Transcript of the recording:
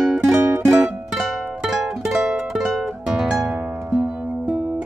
(no speech)